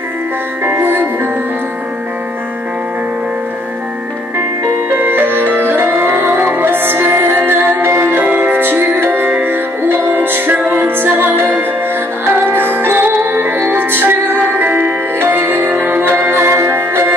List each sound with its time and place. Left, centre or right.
0.7 s music: right
4.9 s music: right